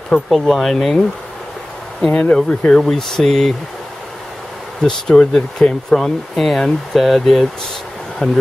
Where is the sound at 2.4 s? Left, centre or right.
Centre.